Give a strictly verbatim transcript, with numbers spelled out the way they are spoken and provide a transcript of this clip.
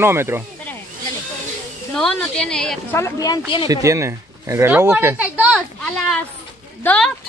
Cronómetro. No, no tiene ella. Solo bien tiene. Sí tiene. El reloj busque. dos cuarenta y dos a las dos.